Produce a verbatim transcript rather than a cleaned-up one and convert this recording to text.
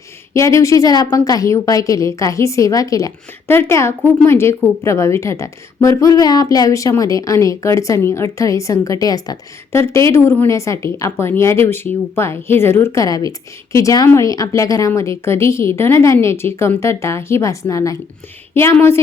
या दिवशी जर आपण काही उपाय केले, काही सेवा केल्या तर त्या खूप म्हणजे खूप प्रभावी ठरतात. भरपूर वेळा आपल्या आयुष्यामध्ये अनेक अडचणी, अडथळे, संकटे असतात, तर ते दूर होण्यासाठी आपण या दिवशी उपाय हे जरूर करावेच की ज्यामुळे आपल्या घरामध्ये कधीही धनधान्याची कमतरता ही भासणार नाही. या अमावस्येच्या.